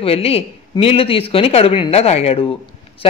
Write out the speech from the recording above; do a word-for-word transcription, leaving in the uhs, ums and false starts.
వెళ్ళి నీళ్లు తీసుకొని కడుపు నిండా తాగాడు.